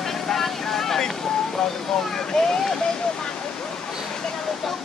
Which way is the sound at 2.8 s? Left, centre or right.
Centre.